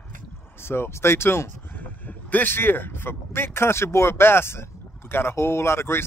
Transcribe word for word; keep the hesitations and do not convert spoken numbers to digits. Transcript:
So stay tuned. This year for Big Country Boy Bassin, we got a whole lot of great